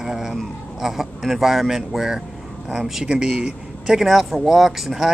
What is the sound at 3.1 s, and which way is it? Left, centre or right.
Speech, centre.